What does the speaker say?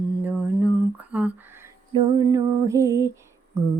খণ্ডন হে।